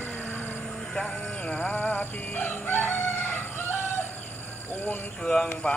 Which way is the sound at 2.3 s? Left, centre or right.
Left.